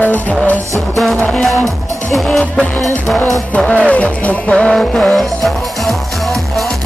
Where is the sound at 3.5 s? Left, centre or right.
Centre.